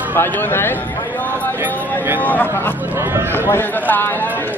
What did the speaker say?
ปาโยไหน จะตายแล้ว